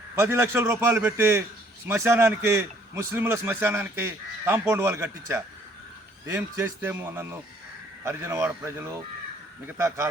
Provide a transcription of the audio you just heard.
10 లక్షల రూపాయలు పెట్టి శ్మశానానికి, ముస్లింల శ్మశానానికి కాంపౌండ్ వాళ్ళు కట్టించా. ఏం చేస్తేమో నన్ను హరిజనవాడ ప్రజలు మిగతా.